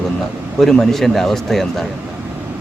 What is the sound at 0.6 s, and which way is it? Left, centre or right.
A man's voice, centre.